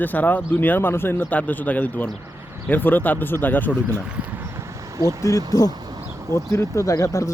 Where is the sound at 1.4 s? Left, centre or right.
Left.